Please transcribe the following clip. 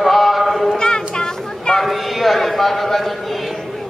Maria i Magdalinie.